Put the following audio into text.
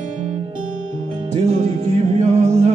Until you give your love.